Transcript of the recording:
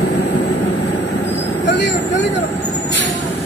जल्दी करो, जल्दी करो।